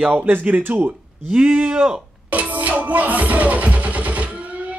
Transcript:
Y'all, let's get into it. Yeah. So what's up?